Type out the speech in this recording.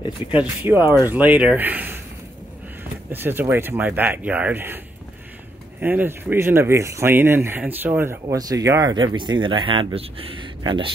is because a few hours later, this is the way to my backyard, and it's reasonably clean, and so was the yard. Everything that I had was kind of